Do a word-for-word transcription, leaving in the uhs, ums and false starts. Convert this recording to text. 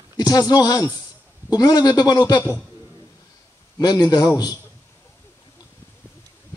It has no hands. Umeona vile bebwa na upepo? Men in the house.